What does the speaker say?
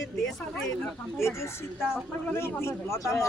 দেশপ্রেম, তেজস্বিতা, নির্ভীক মতামত।